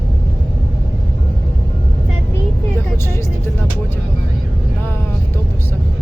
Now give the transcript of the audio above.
Я хочу їздити на потягах, на автобусах.